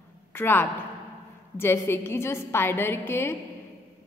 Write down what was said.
Trapped, जैसे कि जो स्पाइडर के।